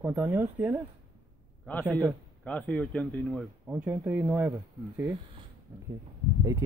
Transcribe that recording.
¿Cuántos años tienes? Casi, 80. Casi 89. 89, ¿sí? Okay.